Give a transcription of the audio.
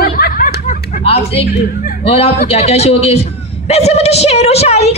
आपसे और आपको क्या क्या शौक है? वैसे मुझे शेर व शायरी।